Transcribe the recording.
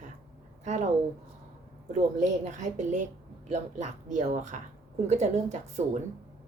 ถ้าเรา รวมเลขนะคะให้เป็นเลข หลักเดียวอะค่ะ คุณก็จะเริ่มจาก0